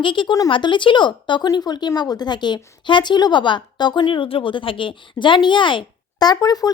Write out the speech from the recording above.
কি কোনো মাদুলি ছিল? তখনই ফুলকির মা বলতে থাকে, হ্যাঁ ছিল বাবা। তখনই রুদ্র বলতে থাকে, যা নিয়ে আয়। তারপরে।